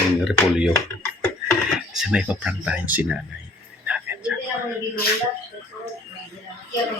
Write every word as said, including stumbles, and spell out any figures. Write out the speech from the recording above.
Repolyo. Kasi may pa-prank tayo si nanay. Natin. Hindi ako ginulat.